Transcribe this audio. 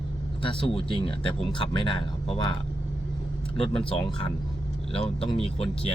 ถ้าสู้จริงอ่ะแต่ผมขับไม่ได้หรอกเพราะว่า รถมันสองคัน แล้วต้องมีคนเคียง